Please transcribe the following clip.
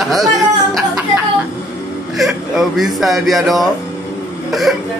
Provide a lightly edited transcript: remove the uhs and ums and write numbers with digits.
Oh, bisa dia dong.